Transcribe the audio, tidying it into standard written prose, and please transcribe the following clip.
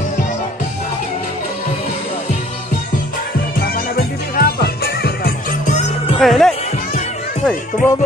Hei, Lek. Hei, kebo.